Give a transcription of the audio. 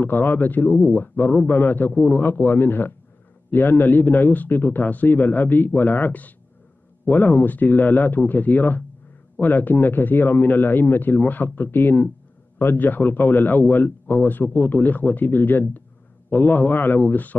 قرابة الأبوة، بل ربما تكون أقوى منها، لأن الابن يسقط تعصيب الأب ولا عكس. ولهم استدلالات كثيرة، ولكن كثيرا من الأئمة المحققين رجحوا القول الأول، وهو سقوط الإخوة بالجد، والله أعلم بالصواب.